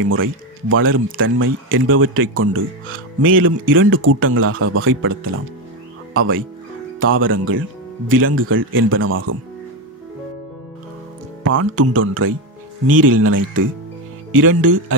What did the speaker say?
முறை, வளரும் தன்மை என்பவற்றைக் கொண்டு மேலும் இரண்டு கூட்டங்களாக வகைப்படுத்தலாம். அவை தாவரங்கள், விலங்குகள் என்பனவாகும். பான் துண்டொன்றை நீரில் நனைத்து 2.